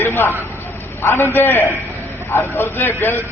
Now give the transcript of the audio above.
இருமா ஆனந்தே, அடுத்த வருஷம்.